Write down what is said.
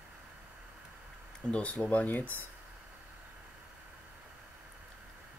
Do Slobaniec.